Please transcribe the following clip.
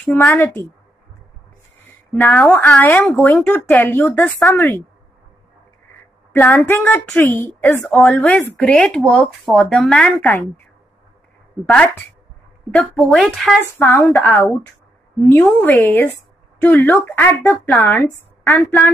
Humanity. Now I am going to tell you the summary. Planting a tree is always great work for the mankind. But the poet has found out new ways to look at the plants and